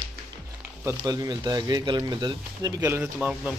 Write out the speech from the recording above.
Purple भी मिलता है, ग्रे कलर भी मिलता है। जितने भी कलर हैं तमाम तमाम।